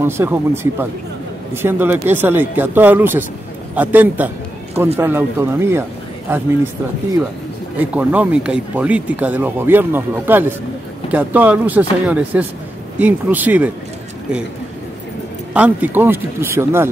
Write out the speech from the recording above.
Concejo Municipal, diciéndole que esa ley que a todas luces atenta contra la autonomía administrativa, económica y política de los gobiernos locales, que a todas luces, señores, es inclusive anticonstitucional.